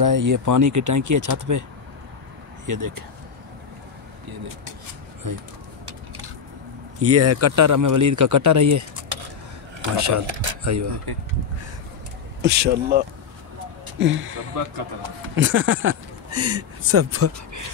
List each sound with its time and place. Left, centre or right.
0.0 s speech: right
2.6 s speech: right
5.2 s speech: right
5.9 s a sound: right
7.0 s speech: right
9.9 s speech: right
12.4 s speech: centre